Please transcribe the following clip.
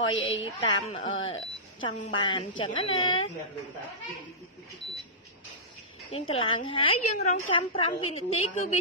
យអីតាមចង់បានអញ្ចឹងណា។ យើងតម្លើងហើយ យើងរងចាំ5វិនាទី គឺវា